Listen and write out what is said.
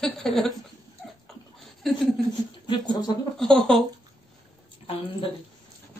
Oo. Ang dali.